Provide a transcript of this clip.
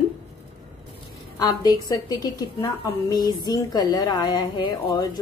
आप देख सकते हैं कि कितना अमेजिंग कलर आया है और जो।